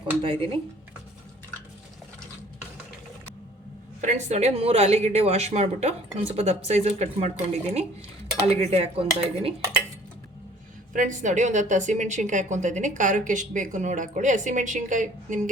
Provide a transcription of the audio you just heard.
ಹಾಕ್ಕೊತಾ ಇದ್ದೀನಿ. ಫ್ರೆಂಡ್ಸ್ ನೋಡಿ, ಒಂದು 3 ಆಲೂಗೆಡ್ಡೆ ವಾಶ್ ಮಾಡಿಬಿಟ್ಟು ಒಂದು ಸ್ವಲ್ಪ ದಪ್ಪ ಸೈಜಲ್ಲಿ ಕಟ್ ಮಾಡ್ಕೊಂಡಿದ್ದೀನಿ. ಆಲೂಗೆಡ್ಡೆ ಹಾಕ್ಕೊತಾ ಇದ್ದೀನಿ. ಫ್ರೆಂಡ್ಸ್ ನೋಡಿ, ಒಂದು 10 ಹಸಿಮೆಣ್ಸಿನ್ಕಾಯಿ ಹಾಕ್ಕೊತಾ ಇದ್ದೀನಿ. ಖಾರಕ್ಕೆ ಎಷ್ಟು ಬೇಕು ನೋಡಿ ಹಾಕ್ಕೊಳ್ಳಿ. ಹಸಿಮೆಣ್ಸಿನ್ಕಾಯಿ ನಿಮಗೆ.